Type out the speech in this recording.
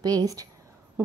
Paste.